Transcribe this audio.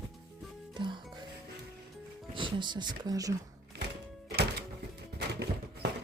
Так, сейчас я скажу.